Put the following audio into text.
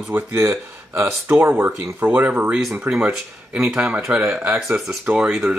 With the store working. For whatever reason, pretty much anytime I try to access the store, either